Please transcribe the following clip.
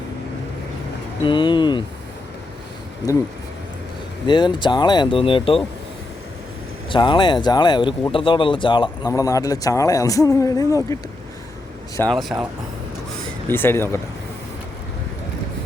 ഇതേതാണ്ട് ചാളയാന്ന് തോന്നുന്നു കേട്ടോ. ചാളയാ, ചാളയാ, ഒരു കൂട്ടത്തോടുള്ള ചാള. നമ്മുടെ നാട്ടിലെ ചാളയാന്ന് തോന്നുന്നു. വെളിയിൽ നോക്കിയിട്ട് ചാള ചാള. ഈ സൈഡിൽ നോക്കട്ടെ.